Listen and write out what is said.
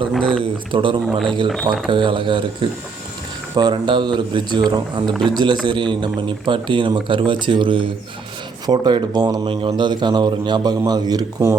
தொடர்ந்து தொடரும் மலைகள் பார்க்கவே அழகாக இருக்குது. இப்போ ரெண்டாவது ஒரு பிரிட்ஜு வரும். அந்த பிரிட்ஜில் சரி நம்ம நிப்பாட்டி நம்ம கருவாச்சி ஒரு ஃபோட்டோ எடுப்போம், நம்ம இங்கே வந்து அதுக்கான ஒரு ஞாபகமாக அது இருக்கும்.